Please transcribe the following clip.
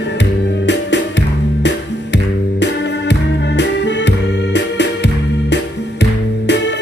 (no speech)